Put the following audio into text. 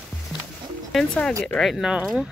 In Target right now.